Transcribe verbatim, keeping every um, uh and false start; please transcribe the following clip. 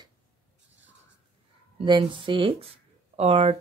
then six और।